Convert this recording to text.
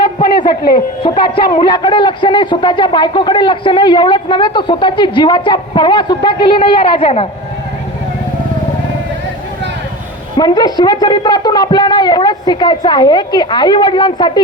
पणे झटले. स्वतःच्या मुलाकडे लक्ष नाही, स्वतःच्या बायकोकडे लक्ष नाही, एवढंच नव्हे तर स्वतःची जीवाच्या पर्वा सुद्धा केली नाही या राजानं. म्हणजे शिवचरित्रातून आपल्याला एवढंच शिकायचं आहे की आई वडिलांसाठी.